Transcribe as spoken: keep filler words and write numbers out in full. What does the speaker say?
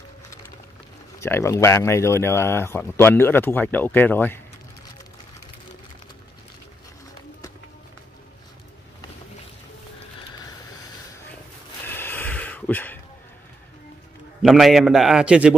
Trái vàng vàng này rồi nè, khoảng tuần nữa là thu hoạch đã ok rồi. Ui. Năm nay em đã trên dưới.